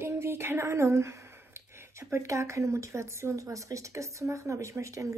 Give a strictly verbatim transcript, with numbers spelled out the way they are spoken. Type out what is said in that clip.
Irgendwie, keine Ahnung. Ich habe heute gar keine Motivation, sowas Richtiges zu machen, aber ich möchte irgendwie